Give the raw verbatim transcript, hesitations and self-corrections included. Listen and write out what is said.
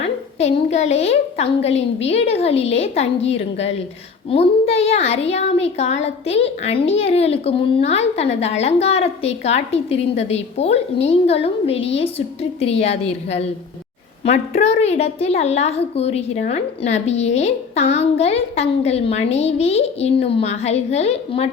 பெண்களே, தங்களின் வீடுகளிலே தங்கியிருங்கள். முந்தைய அறியாமை காலத்தில் அந்நியர்களுக்கு முன்னால் தனது அலங்காரத்தை காட்டித் திரிந்ததைப் போல் நீங்களும் வெளியே சுற்றித் திரியாதீர்கள். மற்றொரு இடத்தில் அல்லாஹ் கூறுகிறான், நபியே, தாங்கள் தங்கள் மனைவி இன்னும் மகள்கள்.